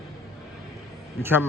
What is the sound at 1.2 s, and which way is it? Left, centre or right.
Speech, centre.